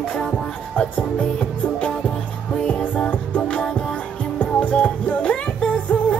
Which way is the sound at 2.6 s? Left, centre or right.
Left.